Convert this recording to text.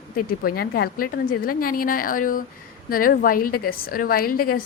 തെറ്റിപ്പോയി. ഞാൻ കാൽക്കുലേറ്റ് ഒന്നും ചെയ്തില്ല. ഞാനിങ്ങനെ ഒരു എന്താ പറയുക, ഒരു വൈൽഡ് ഗസ്.